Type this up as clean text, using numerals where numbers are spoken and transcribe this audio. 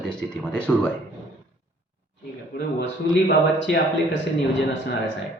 सद्यस्थितीमध्ये सुरू आहे. ठीक आहे. पुढे वसुलीबाबतचे आपले कसे नियोजन असणार आहे साहेब?